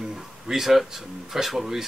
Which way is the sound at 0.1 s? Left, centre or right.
Centre.